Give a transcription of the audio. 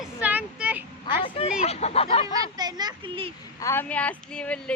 सांगतोय असली, तुम्ही म्हणताय नकली. आम्ही असली म्हणले.